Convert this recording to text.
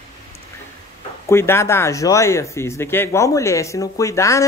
Cuidar da joia, filho. Isso daqui é igual mulher. Se não cuidar, né?